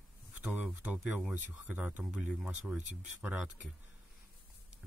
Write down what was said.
В толпе у этих, когда там были массовые эти беспорядки.